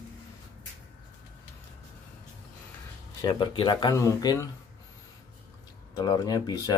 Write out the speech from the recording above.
Saya perkirakan mungkin telurnya bisa